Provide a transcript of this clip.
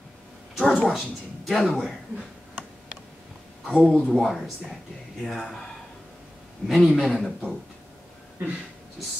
George Washington, Delaware. Cold waters that day. Yeah. Many men in the boat. Just